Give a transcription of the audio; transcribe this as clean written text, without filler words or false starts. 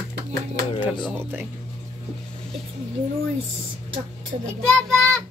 Cover the whole thing. It's literally stuck to the bottom.